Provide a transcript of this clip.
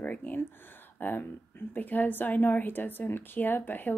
Again, because I know he doesn't care, but he'll